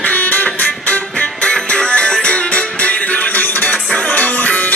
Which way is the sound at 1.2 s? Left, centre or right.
Left.